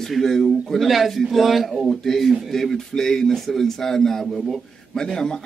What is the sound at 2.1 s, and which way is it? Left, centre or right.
A man's voice, centre.